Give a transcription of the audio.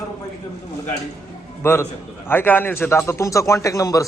रुपये कमी तुम्हाला गाडी बरं, ऐका अनिल शेठ, आता तुमचा कॉन्टॅक्ट नंबर.